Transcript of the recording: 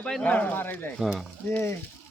हाँ।